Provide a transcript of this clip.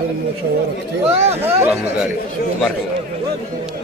اللهم بارك، تبارك الله.